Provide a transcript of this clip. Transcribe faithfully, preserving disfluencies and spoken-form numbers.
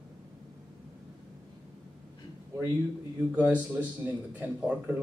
Were you you guys listening to Ken Parker?